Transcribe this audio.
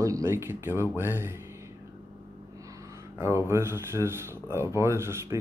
Won't make it go away. Our advisor speaks.